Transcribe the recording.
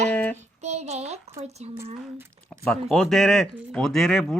Dereye kocaman. Bak o dere, o dere.